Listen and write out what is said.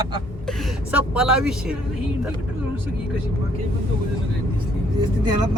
सप्पाला विषय. ही इंडिकेटर लावून सगळी कशी बाकी पण दोघं सगळे दिसली. ध्यानात.